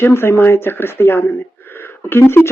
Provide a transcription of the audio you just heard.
Чим займаються християнини? У кінці.